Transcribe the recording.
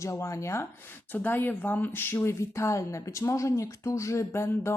Działania, co daje Wam siły witalne. Być może niektórzy będą